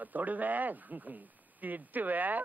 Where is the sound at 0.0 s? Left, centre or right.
Right.